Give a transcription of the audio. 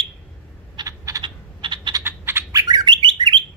(no speech)